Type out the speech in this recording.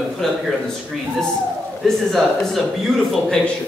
Put up here on the screen. This is a beautiful picture.